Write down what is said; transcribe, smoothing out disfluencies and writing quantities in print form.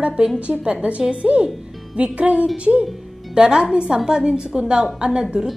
పెంచి పెద్ద చేసి విక్రయించి ధనాన్ని సంపాదించుకుందాం అన్న.